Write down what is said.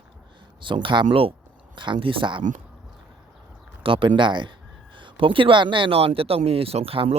สงครามโลกครั้งที่3ก็เป็นได้ ผมคิดว่าแน่นอนจะต้องมีสงครามโลก